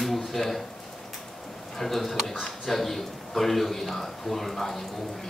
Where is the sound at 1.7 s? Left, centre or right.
Centre.